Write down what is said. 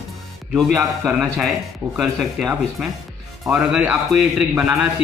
जो भी आप करना चाहे वो कर सकते हैं आप इसमें। और अगर आपको ये ट्रिक बनाना